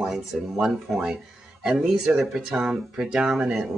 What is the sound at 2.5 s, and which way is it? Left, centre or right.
Speech, centre.